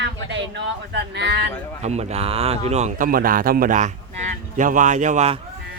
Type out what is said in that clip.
ามบ่ได้เนาะว่าซั่นนั่น ธรรมดาพี่น้องธรรมดาธรรมดา นั่น อย่าว่าอย่าว่า น